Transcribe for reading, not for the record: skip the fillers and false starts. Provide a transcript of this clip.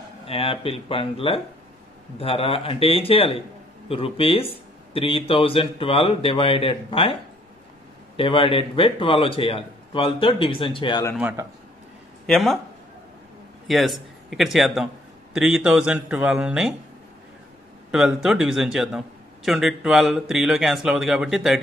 Apple పండ్ల ధర అంటే ఏం చేయాలి? Rupees 3012 divided by 12 చేయాలి. 12తో డివిజన్ చేయాలన్నమాట. ఏమా? ఎస్, ఇక్కడ చేద్దాం. 3012ని 12తో డివిజన్ చేద్దాం. చూడండి, 12 3లో క్యాన్సిల్ అవ్వదు కాబట్టి 30.